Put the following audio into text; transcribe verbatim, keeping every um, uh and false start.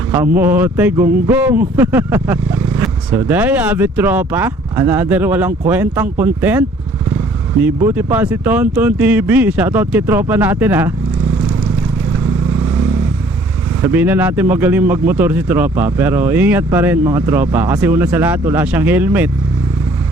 Kamote, gunggong. So there you have it, tropa. Another walang kwentang content ni Buti Pa si Tonton T V. Shoutout kay tropa natin ha. Sabihin na natin magaling magmotor si tropa, pero ingat pa rin mga tropa, kasi una sa lahat wala siyang helmet.